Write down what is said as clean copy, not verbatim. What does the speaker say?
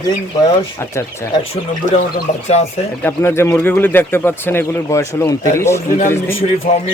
দিন বয়স। আচ্ছা আচ্ছা। 190টার মতন বাচ্চা আছে। এটা আপনার যে মুরগিগুলি দেখতে পাচ্ছেন এগুলোর বয়স হলো 29 দিন। মিশরি ফার্মি।